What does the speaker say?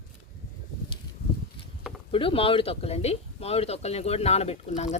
ఇప్పుడు మామిడి తొక్కలండి. మామిడి తొక్కల్ని కూడా నానబెట్టుకున్నాం కదా.